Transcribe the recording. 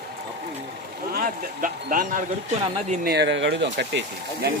దాన్ని ఆడ కడుక్కొని అన్న దీన్ని ఆడ కడుగుదాం కట్టేసి. దాన్ని.